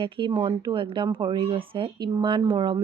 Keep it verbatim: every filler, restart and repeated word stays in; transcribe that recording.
দেখি মনটো একদম ভৰি গৈছে, ইমান মৰম।